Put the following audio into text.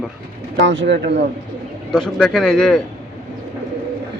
টাউনশিপের একটা নর। দর্শক দেখেন এই যে।